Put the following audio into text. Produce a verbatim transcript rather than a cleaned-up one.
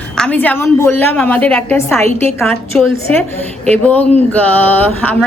আমি যেমন বললাম, আমাদের একটা সাইটে কাজ চলছে এবং আমরা।